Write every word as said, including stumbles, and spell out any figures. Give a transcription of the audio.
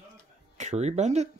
Curry Bandit?